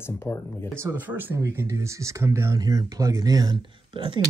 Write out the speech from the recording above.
It's important we get. So the first thing we can do is just come down here and plug it in. But I think